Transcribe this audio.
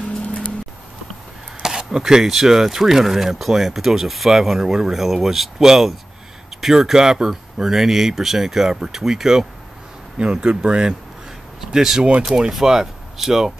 Okay, it's a 300 amp clamp, but those are 500, whatever the hell it was. Well, it's pure copper, or 98% copper. Tweco, you know, good brand. This is a 125. So